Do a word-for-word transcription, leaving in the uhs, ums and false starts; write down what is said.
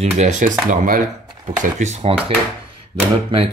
Une V H S normale pour que ça puisse rentrer dans notre magnétophone.